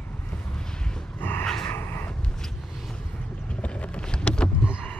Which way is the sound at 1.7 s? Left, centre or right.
Left.